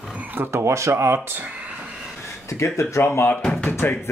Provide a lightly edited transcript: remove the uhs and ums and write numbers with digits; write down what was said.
Got the washer out. To get the drum out, I have to take